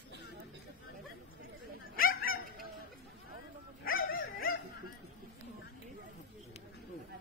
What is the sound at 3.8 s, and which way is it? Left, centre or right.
Dog, left.